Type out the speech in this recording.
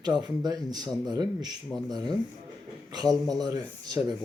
Etrafında insanların, Müslümanların kalmaları sebep.